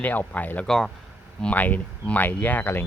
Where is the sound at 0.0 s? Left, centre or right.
Left.